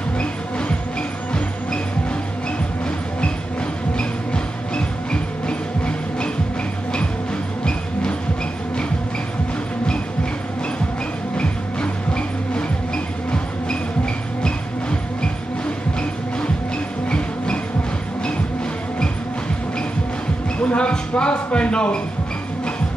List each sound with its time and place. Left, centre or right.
4.7 s music: left
11.3 s music: left
20.6 s a sound: left